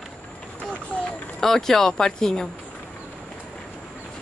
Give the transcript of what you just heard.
Ó, aqui, ó, parquinho.